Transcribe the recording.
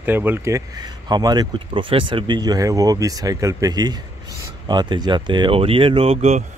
है, बल्कि हमारे कुछ प्रोफेसर भी जो है वो भी साइकिल पे ही आते जाते हैं। और ये लोग।